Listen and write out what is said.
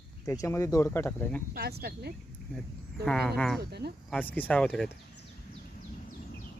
त्याच्यामध्ये दोडका टाकलाय ना? पाच टाकले. हां. होता ना. पाच की सहा होते काय ते.